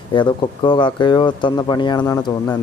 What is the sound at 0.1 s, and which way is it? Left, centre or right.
Speech, centre.